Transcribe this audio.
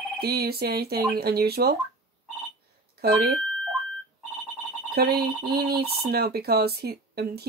Do you see anything unusual? Cody? Cody, he needs to know because he